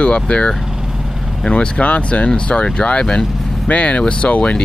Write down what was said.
Up there in Wisconsin and started driving, man, it was so windy.